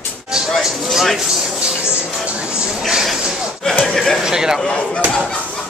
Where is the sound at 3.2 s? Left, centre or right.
Centre.